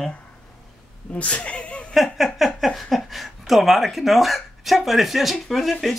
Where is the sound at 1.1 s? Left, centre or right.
Left.